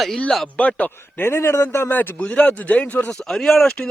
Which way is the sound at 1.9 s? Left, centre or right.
Left.